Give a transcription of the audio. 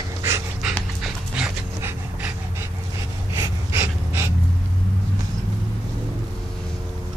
(no speech)